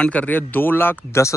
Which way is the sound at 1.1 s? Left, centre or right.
Left.